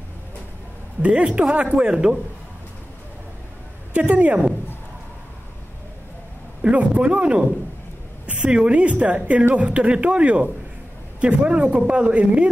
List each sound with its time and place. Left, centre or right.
1.0 s a woman's voice: right
4.1 s a woman's voice: right
6.6 s a woman's voice: right